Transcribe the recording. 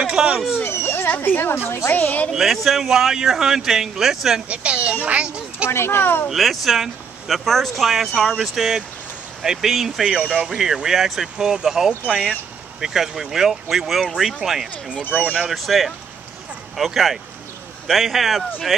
Close. Listen while you're hunting. Listen. Listen. The first class harvested a bean field over here. We actually pulled the whole plant because we will replant and we'll grow another set. Okay. They have